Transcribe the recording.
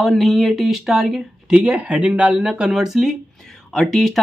नहीं है T star के, ठीक है। हेडिंग डाल लेना कन्वर्सली, और टी स्टार।